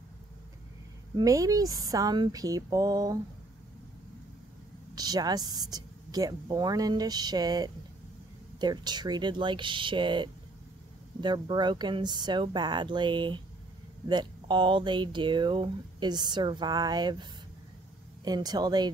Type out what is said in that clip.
Maybe some people just get born into shit. They're treated like shit. They're broken so badly that all they do is survive until they